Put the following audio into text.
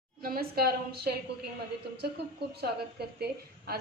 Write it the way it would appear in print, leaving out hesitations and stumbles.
नमस्कार, होमस्टाईल कुकिंगमध्ये तुमचं खूप खूप स्वागत करते. आज.